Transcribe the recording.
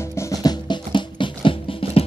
(no speech)